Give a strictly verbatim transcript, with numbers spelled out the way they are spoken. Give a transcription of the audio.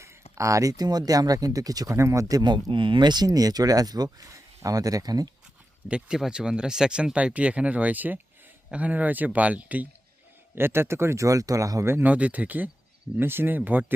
আর ইতিমধ্যে আমরা কিন্তু কিছুক্ষণের মধ্যে মেশিন নিয়ে চলে আসবো আমাদের এখানে। দেখতে পাচ্ছ বন্ধুরা, সেকশন পাইপটি এখানে রয়েছে, এখানে রয়েছে বালতি, এটাতে করে জল তোলা হবে নদী থেকে, মেশিনে ভর্তি।